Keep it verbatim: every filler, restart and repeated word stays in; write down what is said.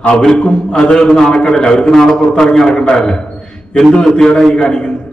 അവർക്കും അത് ഒരു നാണക്കേടല്ലേ? അവർക്ക് നാളെ പുറത്തിറങ്ങി നടക്കണ്ടതല്ലേ? എന്ത് വൃത്തികേടായി കാണിക്കുന്നത്?